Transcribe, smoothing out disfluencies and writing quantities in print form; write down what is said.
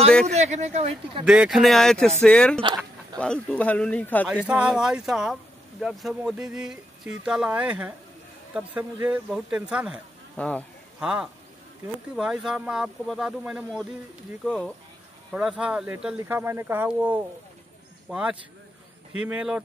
देखने का वही टिकट देखने आए थे शेर, पालतू भालू नहीं खाते। ऐसा है भाई साहब, जब से मोदी जी चीता लाए हैं तब से मुझे बहुत टेंशन है। हाँ, क्योंकि भाई साहब मैं आपको बता दूं, मैंने मोदी जी को थोड़ा सा लेटर लिखा, मैंने कहा वो 5 फीमेल और।